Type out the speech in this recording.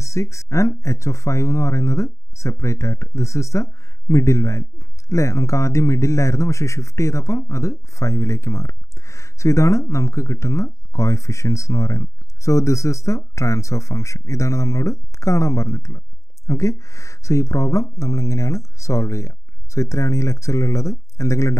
6 and h of 5 എന്ന് പറയുന്നത് separate ആയിട്ട്. This is the middle value അല്ലേ? നമുക്ക് ആദ്യം മിഡിലായിരുന്നു, പക്ഷേ ഷിഫ്റ്റ് ചെയ്തപ്പം അത് 5ലേക്ക് മാറി. സോ ഇതാണ് നമുക്ക് കിട്ടുന്ന കോഎഫിഷ്യൻസ് എന്ന് പറയുന്നത്. So this is the transfer function. ഇതാണ് നമ്മളോട് കാണാൻ പറഞ്ഞിട്ടുള്ളത്. ഓക്കെ, സോ ഈ പ്രോബ്ലം നമ്മളിങ്ങനെയാണ് സോൾവ് ചെയ്യുക. സോ ഇത്രയാണ് ഈ ലെക്ചറിലുള്ളത്. എന്തെങ്കിലും